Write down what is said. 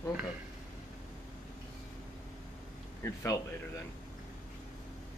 Okay. It felt later then.